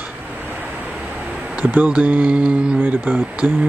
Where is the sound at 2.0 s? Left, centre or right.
Right.